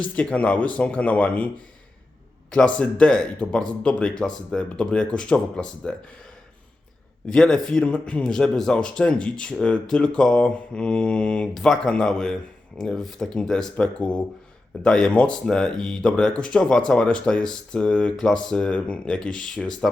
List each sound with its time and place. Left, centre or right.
0.0 s a man's voice: centre
2.5 s a man's voice: centre
7.3 s a man's voice: centre